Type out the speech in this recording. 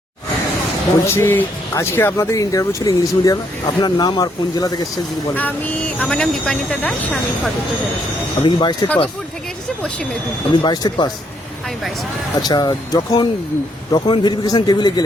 বলছি, আজকে আপনাদের ইন্টারভিউ ছিল ইংলিশ মিডিয়ামে, আপনার নাম আর কোন জেলা থেকে এসেছেন যদি বলেন? আমার নাম দীপান্বিতা দাস, আমি খড়গপুর জেলা থেকে। আপনি কি 22 স্টেট পাস? খড়গপুর থেকে এসেছি, পশ্চিম মেদিনীপুর। আপনি 22 স্টেট পাস? আমি 22। আচ্ছা, যখন ডকুমেন্ট ভেরিফিকেশন টেবিলে গেলেন।